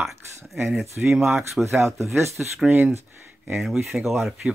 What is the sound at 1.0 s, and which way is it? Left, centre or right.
Speech, centre.